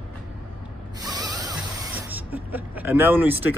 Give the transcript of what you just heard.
And now when we stick